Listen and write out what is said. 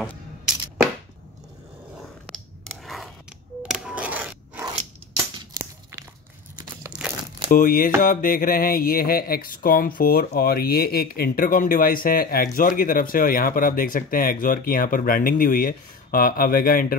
तो ये जो आप देख रहे हैं ये है XCOM 4 और ये एक इंटरकॉम डिवाइस है एक्सॉर की तरफ से। और यहाँ पर आप देख सकते हैं एक्सॉर की यहाँ पर ब्रांडिंग दी हुई है, अवेगा।